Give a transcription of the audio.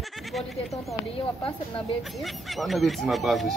Hyppolite tonton li ye, w ap pase m nan betiz. Pa nan betiz m ap pase w.